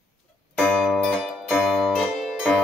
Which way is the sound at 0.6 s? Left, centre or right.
Centre.